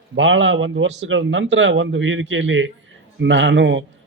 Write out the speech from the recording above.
ಭಾಳ ಒಂದು ವರ್ಷಗಳ ನಂತರ ಒಂದು ವೇದಿಕೆಯಲ್ಲಿ ನಾನು.